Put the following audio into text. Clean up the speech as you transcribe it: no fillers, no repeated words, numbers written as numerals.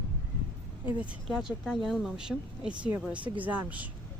Evet, gerçekten yanılmamışım. Esiyor burası, güzelmiş.